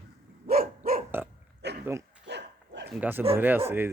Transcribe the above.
একদম গাছে ধরে আছে।